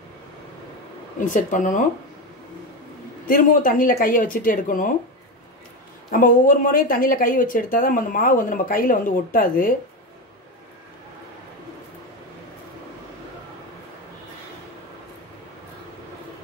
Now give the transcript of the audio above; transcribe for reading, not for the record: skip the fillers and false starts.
Insert பண்ணணும். திரும்பவும் தண்ணியில் கையை வச்சுட்டு எடுக்கணும். நம்ம ஒவ்வொரு முறையும் தண்ணியில் கையை வச்சு எடுத்தால் தான் அந்த மாவு வந்து நம்ம கையில் வந்து ஒட்டாது.